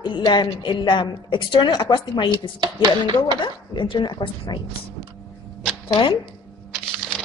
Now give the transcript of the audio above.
ال external acoustic meatus، يبقى من جوه ده ال internal acoustic meatus. تمام.